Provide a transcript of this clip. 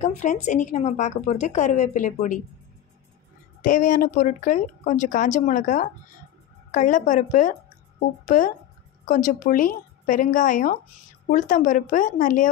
வணக்கம் ஃப்ரெண்ட்ஸ், இன்றைக்கி நம்ம பார்க்க போகிறது கருவேப்பிலை பொடி. தேவையான பொருட்கள்: கொஞ்சம் காஞ்ச மிளகா, கடலப்பருப்பு, உப்பு, கொஞ்சம் புளி, பெருங்காயம், உளுத்தம்பருப்பு நல்லா.